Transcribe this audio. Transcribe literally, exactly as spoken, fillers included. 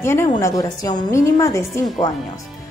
Tiene una duración mínima de cinco años.